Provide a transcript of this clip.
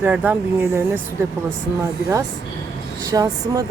Tekrardan bünyelerine su depolasınlar biraz. Şansıma.